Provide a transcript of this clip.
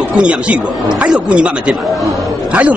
ကူညီရမရှိဘူးပေါ့။အဲ့လိုကူညီမှမတင်ပါ။အဲ့လို။